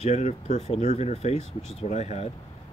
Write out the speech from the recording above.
Degenerative peripheral nerve interface, which is what I had.